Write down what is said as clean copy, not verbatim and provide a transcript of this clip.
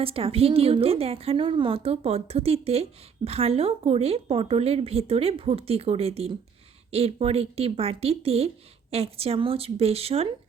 ভিডিওতে দেখানোর মতো পদ্ধতিতে ভালো করে পটলের ভেতরে ভর্তি করে দিন। এরপর একটি বাটিতে 1 চামচ বেসন।